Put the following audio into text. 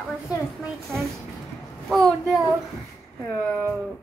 Let's do it. My turn. Oh no. Oh.